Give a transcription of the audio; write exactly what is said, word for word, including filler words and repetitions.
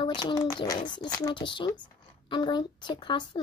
What you're going to do is, you see my two strings? I'm going to cross them.